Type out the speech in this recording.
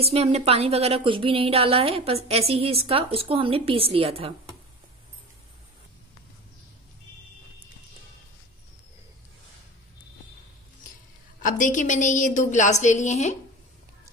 इसमें हमने पानी वगैरह कुछ भी नहीं डाला है, बस ऐसे ही इसको हमने पीस लिया था। अब देखिए मैंने ये 2 ग्लास ले लिए हैं।